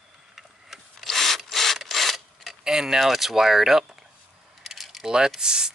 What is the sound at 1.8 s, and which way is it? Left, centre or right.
Filing, centre.